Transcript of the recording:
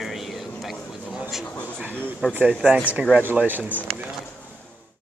Very packed with emotion. Okay, thanks. Congratulations.